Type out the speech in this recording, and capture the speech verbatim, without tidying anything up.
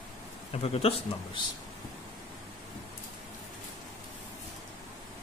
Avogadro's numbers.